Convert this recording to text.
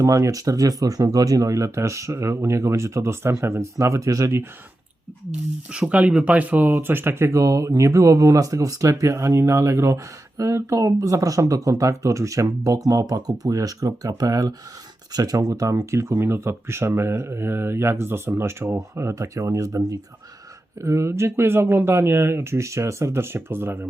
Maksymalnie 48 godzin, o ile też u niego będzie to dostępne, więc nawet jeżeli szukaliby Państwo coś takiego, nie byłoby u nas tego w sklepie ani na Allegro, to zapraszam do kontaktu, oczywiście bok@kupujesz.pl. W przeciągu tam kilku minut odpiszemy, jak z dostępnością takiego niezbędnika. Dziękuję za oglądanie, oczywiście serdecznie pozdrawiam.